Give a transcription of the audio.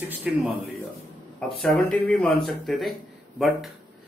16 मान लिया। आप 17 भी मान सकते थे, बट।